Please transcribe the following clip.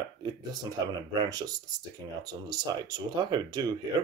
It doesn't have any branches sticking out on the side. So what I have to do here